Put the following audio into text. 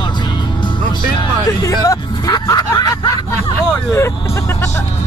Från Finland. Oj!